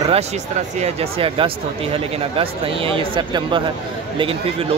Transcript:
Rush इस तरह से है जैसे अगस्त होती है, लेकिन अगस्त नहीं है, ये सितंबर है, लेकिन फिर भी लोग।